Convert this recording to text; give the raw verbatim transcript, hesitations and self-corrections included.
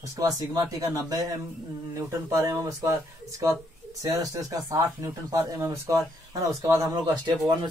उसके बाद sigma T का नब्बे M newton per M M square, उसके बाद शेयर स्ट्रेस का साठ न्यूटन पर M M square, है ना। उसके बाद हम लोग स्टेप वन में।